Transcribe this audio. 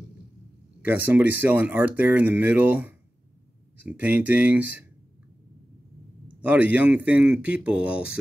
Got somebody selling art there in the middle. Some paintings. A lot of young, thin people, I'll